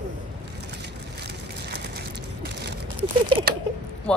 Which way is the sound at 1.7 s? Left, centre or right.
Right.